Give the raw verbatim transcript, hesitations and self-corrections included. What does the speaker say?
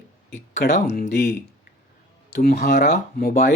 ఇక్కడ ఉంది. తుమ్హారా మొబైల్.